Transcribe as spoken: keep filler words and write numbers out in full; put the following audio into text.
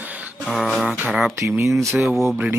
ख़राब थी, मीन्स वो ब्रीडिंग।